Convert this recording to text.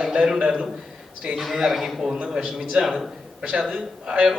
എല്ലാവരും ഉണ്ടായിരുന്നു. സ്റ്റേജിൽ നിന്ന് ഇറങ്ങി പോകുന്നു വിഷമിച്ചാണ്. പക്ഷെ അത്.